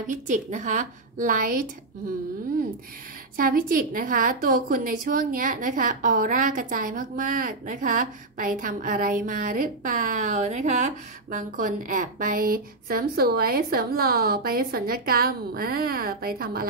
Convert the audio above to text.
พิจิกนะคะ Light ชาวพิจิกนะคะ ตัวคุณในช่วงนี้นะคะออร่ากระจายมากๆนะคะ ไปทำอะไรมาหรือเปล่านะคะ บางคนแอบไปเสริมสวยเสริมหล่อไปศัลยกรรม ไปทำอะไร